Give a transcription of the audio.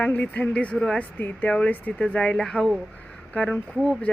चांगली थंडी सुरू असती त्यावेळेस तिथं जायला हवं, कारण खूप.